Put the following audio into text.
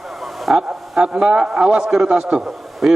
आत्मा आवाज करत असतो.